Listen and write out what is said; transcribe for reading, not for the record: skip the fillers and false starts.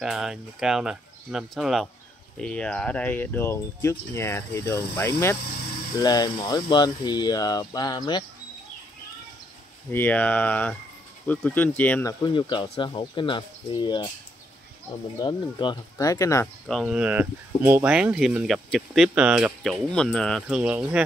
cao nè, 5-6 lầu. Thì ở đây đường trước nhà thì đường 7 m, lề mỗi bên thì 3 m. Thì quý cô chú anh chị em nào có nhu cầu sở hữu cái nền thì mình đến mình coi thực tế cái nền, còn mua bán thì mình gặp trực tiếp, gặp chủ mình thương lượng ha.